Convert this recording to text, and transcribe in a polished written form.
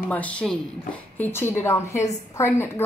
Machine. He cheated on his pregnant